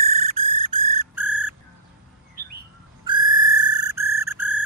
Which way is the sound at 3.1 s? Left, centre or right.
Centre.